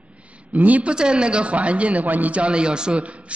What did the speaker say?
你不在那个环境的话，你将来要受。